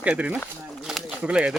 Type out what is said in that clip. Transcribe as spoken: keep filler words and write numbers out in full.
काहीतरी ना, चुकलं काहीतरी.